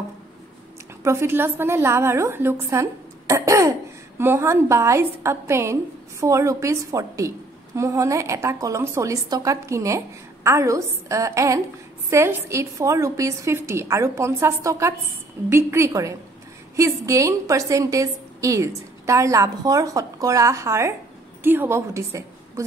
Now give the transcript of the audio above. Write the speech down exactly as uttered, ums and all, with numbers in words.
Profit loss মানে লাভ আৰু লোকচান। Mohan buys a pen for rupees forty. মোহনে এটা কলম চল্লিছ টকাত কিনে আৰু and sells it for rupees fifty, আৰু পঞ্চাছ টকাত বিক্ৰী কৰে। His gain percentage is, তাৰ লাভৰ শতকৰা হাৰ কি হ'ব সুধিছে।